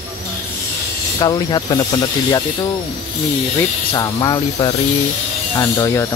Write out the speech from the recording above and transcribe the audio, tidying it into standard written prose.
Kalau lihat benar-benar dilihat itu mirip sama livery Handoyo.